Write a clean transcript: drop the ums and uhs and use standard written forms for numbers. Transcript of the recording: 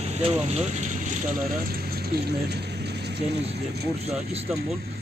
Devamlı kıtalara İzmir, Denizli, Bursa, İstanbul.